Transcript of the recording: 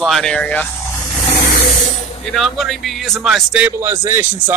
Line area. You know, I'm going to be using my stabilization so